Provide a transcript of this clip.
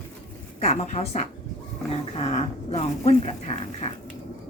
กาบมะพร้าวสับนะคะลองก้นกระถางค่ะ